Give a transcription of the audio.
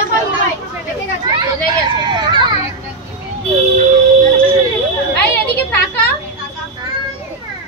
এই এদিকে তাকা।